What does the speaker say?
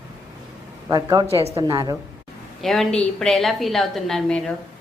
Work out చేస్తున్నారు. ఏమండి, ఇప్పుడు ఎలా ఫీల్ అవుతున్నారు మీరు?